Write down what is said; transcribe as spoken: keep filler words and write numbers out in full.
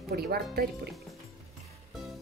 പൊടി, വറുത്ത അരിപ്പൊടി.